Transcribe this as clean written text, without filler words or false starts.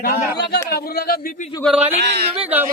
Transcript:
घाबरू नका, घाबरू नका, बीपी शुगर वाले नाही तुम्ही, घाबरू.